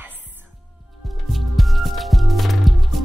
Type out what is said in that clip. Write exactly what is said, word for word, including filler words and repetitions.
Yes.